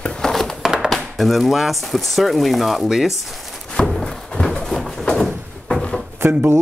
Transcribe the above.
And then last but certainly not least, then